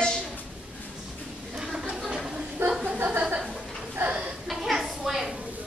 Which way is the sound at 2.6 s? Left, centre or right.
Right.